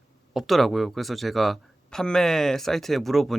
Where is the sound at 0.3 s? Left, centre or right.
Centre.